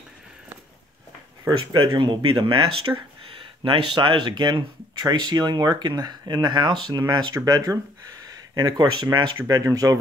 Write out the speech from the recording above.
First bedroom will be the master. Nice size, again, tray ceiling work in the house, in the master bedroom. And of course, the master bedroom's over.